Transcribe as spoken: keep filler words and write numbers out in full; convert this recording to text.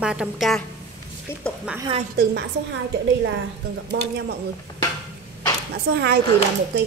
ba trăm k. Tiếp tục mã hai, từ mã số hai trở đi là cần carbon nha mọi người. Mã số hai thì là một cây.